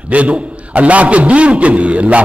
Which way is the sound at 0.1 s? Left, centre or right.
Right.